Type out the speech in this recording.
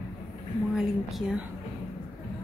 Маленькие.